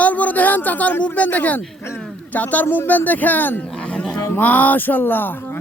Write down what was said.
বড় দেখেন চাচার মুভমেন্ট দেখেন, চাচার মুভমেন্ট দেখেন, মাশাআল্লাহ।